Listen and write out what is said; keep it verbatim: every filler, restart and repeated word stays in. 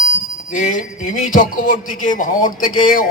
যে মিমি চক্রবর্তীকে ভাঙড় থেকে।